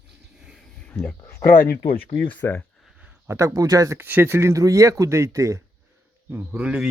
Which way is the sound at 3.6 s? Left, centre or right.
Right.